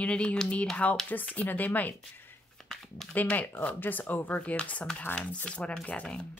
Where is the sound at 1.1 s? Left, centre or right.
Left.